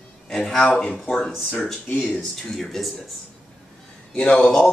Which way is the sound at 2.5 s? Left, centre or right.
Centre.